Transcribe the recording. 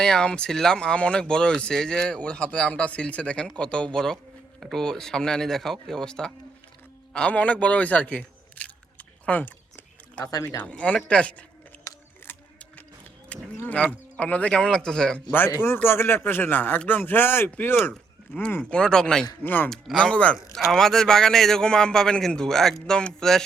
এই আম ছিললাম, আম অনেক বড় হয়েছে। এই যে ওর হাতে আমটা ছিলছে, দেখেন কত বড়। একটু সামনে আনি দেখাও কি অবস্থা। আম অনেক বড় হয়েছে আর কি। হ্যাঁ, কাঁচা মিঠা আম। অনেক টেস্ট। আপনাদের কেমন লাগতেছে? ভাই, কোনো টক লাগতেছে না, একদম সেই পিওর। কোনো টক নাই। না, ম্যাঙ্গোবার। আমাদের বাগানে এরকম আম পাবেন কিন্তু একদম ফ্রেশ।